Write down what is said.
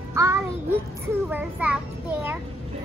All the YouTubers out there.